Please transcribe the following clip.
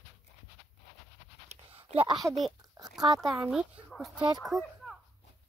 لا أحد يقاطعني واشتركوا.